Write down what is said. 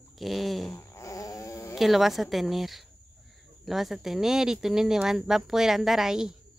Que lo vas a tener. Lo vas a tener y tu nene va a poder andar ahí.